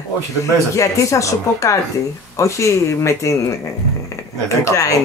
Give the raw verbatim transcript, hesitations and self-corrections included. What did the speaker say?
Όχι, δεν παίζει. Γιατί θα σου πω κάτι. Όχι με την Ναι, δεν κακιά.